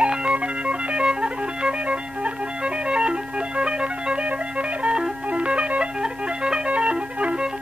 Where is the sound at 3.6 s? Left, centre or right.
Right.